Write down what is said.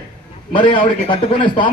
మరి ఆవిడకి కట్టుకునే స్తోమత.